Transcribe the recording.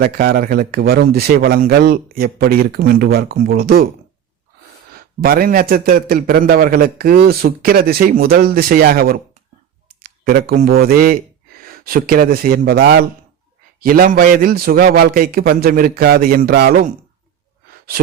நட்சத்திரக்காரர்களுக்கு வரும் திசை பலன்கள் எப்படி இருக்கும் என்று பார்க்கும் பொழுது, பரணி நட்சத்திரத்தில் பிறந்தவர்களுக்கு சுக்கிர திசை முதல் திசையாக வரும். பிறக்கும் போதே சுக்கிர திசை என்பதால் இளம் வயதில் சுக வாழ்க்கைக்கு பஞ்சம் இருக்காது என்றாலும்,